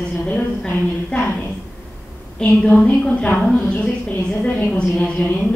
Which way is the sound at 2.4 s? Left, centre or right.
Centre.